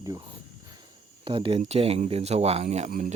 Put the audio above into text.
อยู่ ถ้าเดือนแจ้งเดือนสว่างเนี่ยมัน